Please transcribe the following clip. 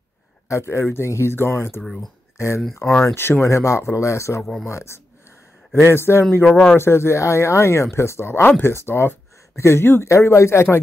after everything he's gone through and Arn chewing him out for the last several months. And then Sammy Guevara says, I am pissed off. I'm pissed off because everybody's acting like